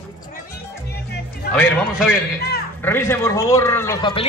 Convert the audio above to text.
A ver, vamos a ver. Revisen por favor los papelitos.